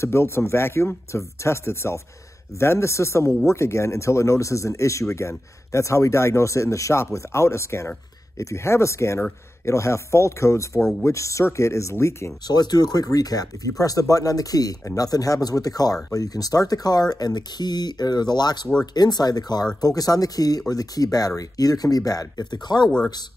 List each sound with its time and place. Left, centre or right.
0.0 s speech: left
12.4 s speech: left
18.9 s speech: left